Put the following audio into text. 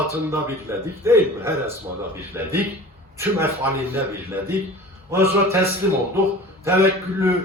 Zatında birledik değil mi? Her esmada birledik. Tüm efalinde birledik. Ondan sonra teslim olduk. Tevekkülü.